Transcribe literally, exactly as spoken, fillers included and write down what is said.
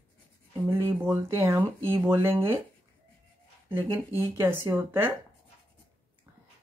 इमली बोलते हैं हम, ई बोलेंगे, लेकिन ई कैसे होता है?